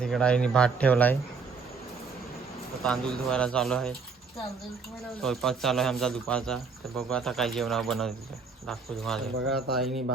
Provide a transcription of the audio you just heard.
तिकडे आईने भात ठेवलाय, तर तांदूळ धुवायला चालू आहे. स्वयंपाक चालू आहे आमचा दुपारचा. तर बघू आता काय जेवणा बनवते, दाखवतो तुम्हाला. बघा आता आईने.